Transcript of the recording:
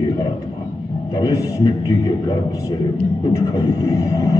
आत्मा तब इस मिट्टी के गर्भ से उठ खड़ी हुई।